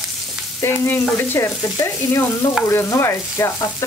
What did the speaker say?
തേങ്ങയും കൂടി ചേർത്തിട്ട് ഇനി ഒന്നുകൂടി ഒന്ന് വഴറ്റുക. അത്ര.